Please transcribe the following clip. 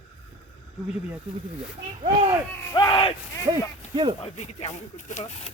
চুপি চুপি যা, চুপি চুপি যা। এই, কি হলো?